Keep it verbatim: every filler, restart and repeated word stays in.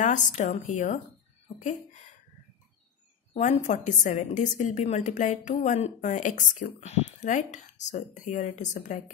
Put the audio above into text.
Last term here, okay, one forty-seven, this will be multiplied to one uh, x cube, right? So here it is a bracket.